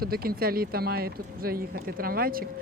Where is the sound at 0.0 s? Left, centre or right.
Right.